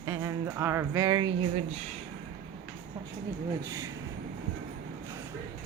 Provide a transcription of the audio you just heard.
And our very huge, it's actually huge.